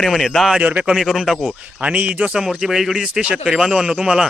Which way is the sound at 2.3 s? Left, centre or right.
Centre.